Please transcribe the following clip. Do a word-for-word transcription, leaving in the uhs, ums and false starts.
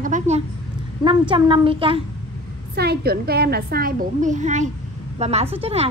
Các bác nha. năm trăm năm mươi k. Size chuẩn của em là size bốn mươi hai. Và mã số chốt hàng.